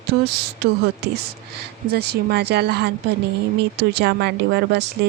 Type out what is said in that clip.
तूच तू होतीस. जशी माझ्या लहानपणी मी तुझ्या मांडीवर बसलेली.